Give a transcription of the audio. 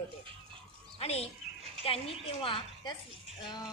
होते आणि त्यांनी तेव्हा त्या.